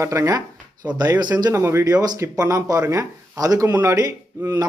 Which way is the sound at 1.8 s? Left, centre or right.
Right.